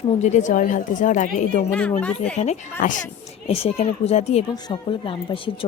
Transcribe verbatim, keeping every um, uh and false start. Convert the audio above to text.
মন্দিরে জল ঢালতে যাওয়ার আগে এই দমনী মন্দিরের এখানে আসি, এসে এখানে পূজা দিই এবং সকল গ্রামবাসীর।